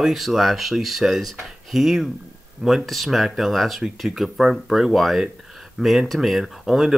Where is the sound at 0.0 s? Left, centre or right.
Centre.